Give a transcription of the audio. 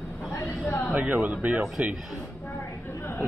I go with the BLT.